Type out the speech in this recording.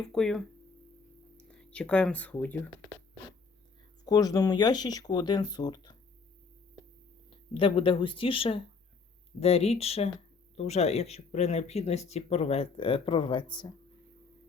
Плівкою. Чекаємо сходів. В кожному ящичку один сорт. Де буде густіше, де рідше, то вже, якщо при необхідності, прорветься.